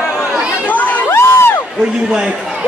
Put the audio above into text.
Were you like,